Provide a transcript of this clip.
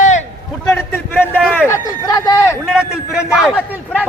குற்றத்தில் பிறந்த, குற்றத்தில் பிறந்து, உன்னிடத்தில் பிறந்த, பாவத்தில் பிறந்து.